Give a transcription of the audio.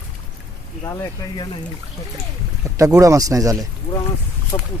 জালে একটা ইয়ে নাই। একটা গুড়া মাছ নাই জালে। গুড়া মাছ সব।